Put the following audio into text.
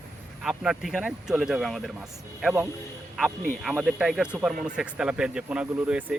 আপনার ঠিকানায় চলে যাবে আমাদের মাছ। এবং আপনি আমাদের tiger super monosex তেলাপিয়ার যে পোনাগুলো রয়েছে,